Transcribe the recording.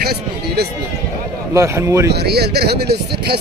حاسبوا عليه لازم. الله يرحم الوالدين. ريال درهم الا زدت.